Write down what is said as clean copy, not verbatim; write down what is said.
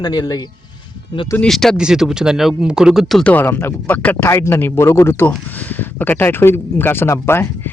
না নি, এর লাগি। নতুন স্টার্ট দিছে তো, বুঝছো না নি, গরু তুলতে পারলাম না, বাক্কা টাইট না নি, বড় গরু তো, বাক্কা টাইট করি গাড়ছইন আব্বায়।